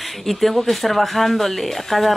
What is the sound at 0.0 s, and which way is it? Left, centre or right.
Speech, centre.